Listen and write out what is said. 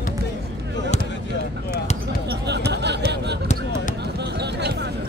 对啊。